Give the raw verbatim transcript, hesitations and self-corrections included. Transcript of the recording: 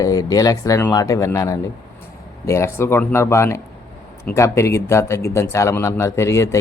డీలక్స్లు అనే మాట విన్నానండి. డీలక్స్లు కొంటున్నారు బాగానే. ఇంకా పెరిగిద్దా తగ్గిద్దా అని చాలామంది అంటున్నారు. పెరిగే.